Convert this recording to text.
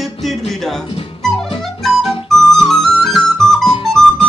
Dip-dip-da.